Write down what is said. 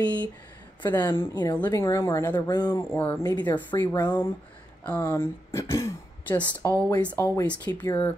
For them, you know, living room or another room, or maybe they're free roam. Just always, always keep your